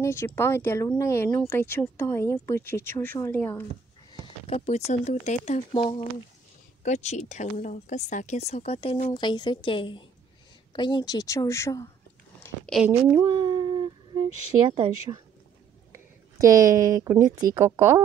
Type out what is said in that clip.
Nên chỉ bảo thì lúc này nông cây chân tôi nhưng bự chỉ cho rồi liền có bự chân tu tế ta mò có chỉ thằng lo có xả kia sau có tên nông cây số chè có những chỉ cho rồi ê nhú nhú xía tới rồi chè cũng như chỉ có.